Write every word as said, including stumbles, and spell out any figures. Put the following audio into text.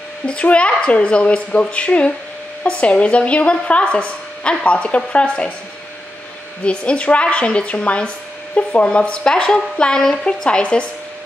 The three actors always go through a series of urban process and political processes. This interaction determines the form of spatial planning practices.